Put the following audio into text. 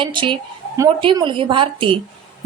यांची मोठी मुलगी भारती.